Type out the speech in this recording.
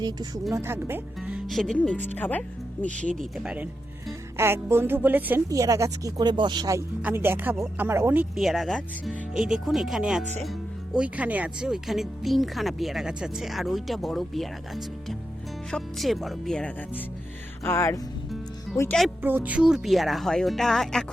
একটু শুকনো থাকবে সেদিন মিক্সড খাবার মিশিয়ে দিতে পারেন। এক বন্ধু বলেছেন পেয়ারা গাছ কি করে বসাই, আমি দেখাবো। আমার অনেক পেয়ারা গাছ, এই দেখুন এখানে আছে, ওইখানে আছে, ওইখানে তিনখানা পেয়ারা গাছ আছে, আর ওইটা বড় পেয়ারা গাছ, ওইটা সবচেয়ে বড় পেয়ারা গাছ, আর ওইটাই প্রচুর পেয়ারা হয়। ওটা।